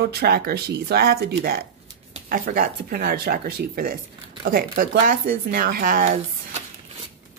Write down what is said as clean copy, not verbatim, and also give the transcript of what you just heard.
Tracker sheet. So I have to do that. I forgot to print out a tracker sheet for this. Okay, but glasses now has